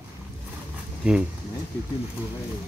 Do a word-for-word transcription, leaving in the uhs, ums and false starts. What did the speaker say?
Hmm. Mais c'est une forêt.